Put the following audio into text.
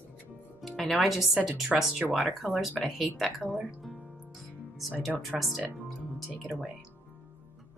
I know I just said to trust your watercolors, but I hate that color, so I don't trust it. I'm going to take it away.